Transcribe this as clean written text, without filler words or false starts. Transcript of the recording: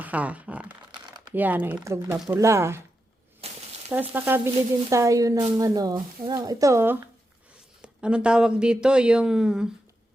Ha, ha. Yan, ang itlog na pula. Tapos nakabili din tayo ng ano, ito, oh. Anong tawag dito? Yung